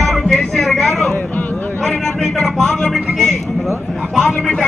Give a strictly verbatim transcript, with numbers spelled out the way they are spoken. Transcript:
కేసీఆర్ గారు మరి నన్ను ఇక్కడ పార్లమెంట్ కి పార్లమెంట్.